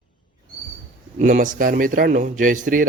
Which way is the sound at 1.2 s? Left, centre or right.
Right.